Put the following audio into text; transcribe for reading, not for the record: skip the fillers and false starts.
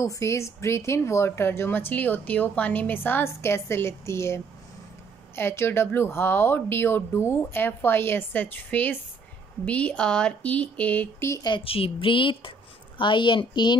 Fish breathe in water? जो मछली होती है वो पानी में सांस कैसे लेती है? HOW how, DO do, FISH fish, BREATHE breathe, IN in,